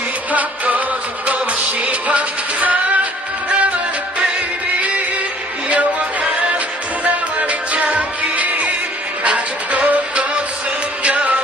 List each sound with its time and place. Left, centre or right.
0.3 s music: right
5.6 s music: right